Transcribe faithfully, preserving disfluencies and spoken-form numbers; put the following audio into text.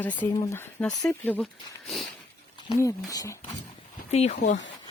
Зараз я йому на- насиплю, бо нервничає. Тихо.